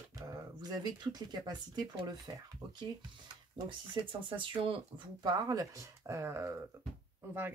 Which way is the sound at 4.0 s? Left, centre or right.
Right.